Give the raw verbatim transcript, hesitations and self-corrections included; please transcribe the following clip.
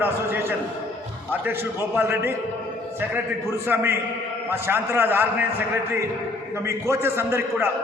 Association అధ్యక్షుడు Gopal Reddy, secretary గురుస్వామి, మా Shantaraj organise secretary, ఇంకా మీ కోచెస్ అందరికి కూడా.